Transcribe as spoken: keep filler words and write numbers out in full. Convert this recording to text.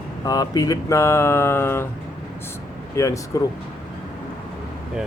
Uh, Philip na yan, screw. Yan.